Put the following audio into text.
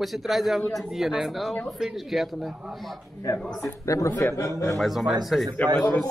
Você traz ela no outro dia, né? Não, um freio quieto, né? Né, profeta? É mais ou menos isso aí. É mais ou menos.